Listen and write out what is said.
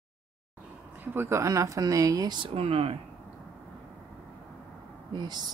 Have we got enough in there? Yes or no? Yes.